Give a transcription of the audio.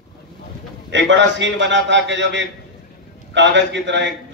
एक बड़ा सीन बना था कि जब एक कागज की तरह एक।